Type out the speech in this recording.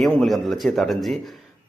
உங்களுக்கு அந்த லட்சியத்தை அடைஞ்சு.